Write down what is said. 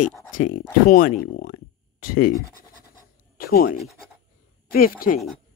18, 21, 2, 20, 15.